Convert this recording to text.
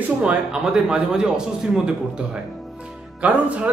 এই সময় আমাদের মাঝে মাঝে অস্বস্তির মধ্যে পড়তে হয়, কারণ সারা